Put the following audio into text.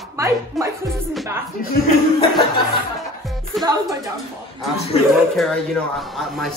My coach was in the bathroom. So that was my downfall. Absolutely. Well, Kara, you know, my